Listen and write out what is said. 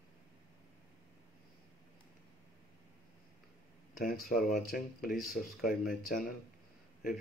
Thanks for watching. Please subscribe my channel. If